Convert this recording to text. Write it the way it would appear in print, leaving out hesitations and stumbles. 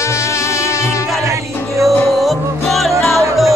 Y mi cariño con la aurora.